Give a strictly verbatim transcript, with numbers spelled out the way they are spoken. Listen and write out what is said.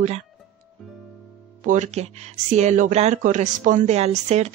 Porque si el obrar corresponde al ser.